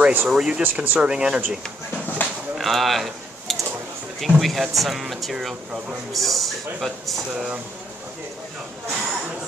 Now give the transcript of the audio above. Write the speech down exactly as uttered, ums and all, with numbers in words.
Race, or were you just conserving energy? Uh, I think we had some material problems, but uh,